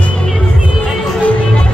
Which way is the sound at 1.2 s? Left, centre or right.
Centre.